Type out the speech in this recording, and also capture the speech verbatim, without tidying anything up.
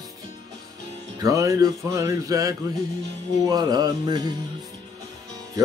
Trying to find exactly what I missed.